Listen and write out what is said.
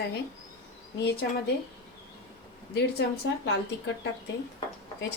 आहे. मी याच्यामध्ये 1.5 चमचा लाल तिखट टाकते.